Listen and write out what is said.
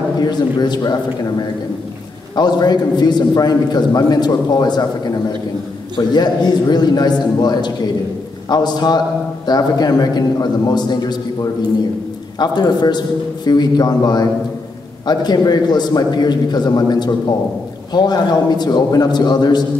My peers in Bridge were African American. I was very confused and frightened because my mentor Paul is African American, but yet he's really nice and well educated. I was taught that African American are the most dangerous people to be near. After the first few weeks gone by, I became very close to my peers because of my mentor Paul. Paul had helped me to open up to others.